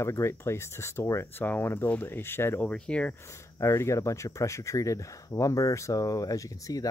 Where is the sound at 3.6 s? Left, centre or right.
Left.